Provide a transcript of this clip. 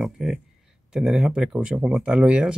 Que tener esa precaución como tal. Lo ideal.